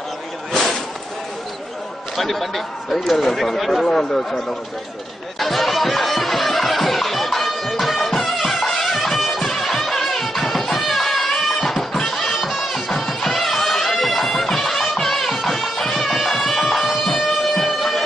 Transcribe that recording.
బండి.